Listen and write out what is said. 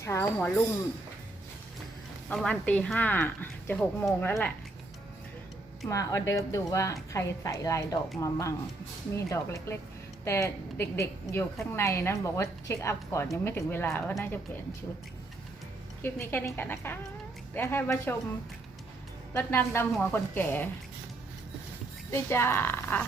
เช้าหัวรุ่ง ประมาณตี 5จะ6 โมงแล้วแหละ มาออเดิร์ฟดูว่าใครใส่ลายดอกมามั่ง มีดอกเล็กๆ แต่เด็กๆอยู่ข้างในนั้นบอกว่า check up ก่อนยังไม่ถึงเวลาว่าน่าจะเปลี่ยนชุด คลิปนี้แค่นี้กันนะคะ เดี๋ยวให้มาชมรดน้ำดำหัวคนแก่ ด้วยจ้า